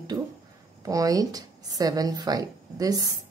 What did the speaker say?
To 0.75. This